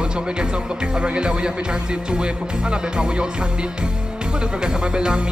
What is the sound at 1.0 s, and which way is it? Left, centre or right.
Music, right.